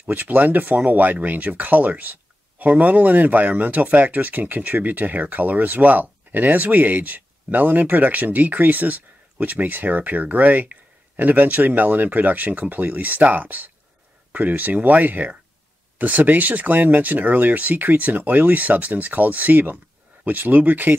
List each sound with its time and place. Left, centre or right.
0.0 s speech: right